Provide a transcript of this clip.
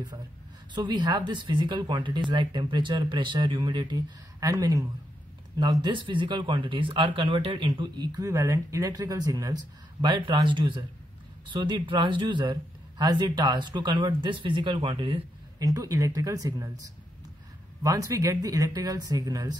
So we have these physical quantities like temperature, pressure, humidity and many more. Now these physical quantities are converted into equivalent electrical signals by a transducer. So the transducer has the task to convert these physical quantities into electrical signals. Once we get the electrical signals,